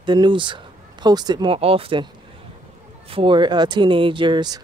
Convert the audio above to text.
the news posted more often for teenagers.